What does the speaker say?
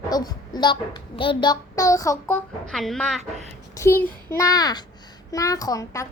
ด็อกเตอร์เขาก็หันมา ที่หน้าของตัก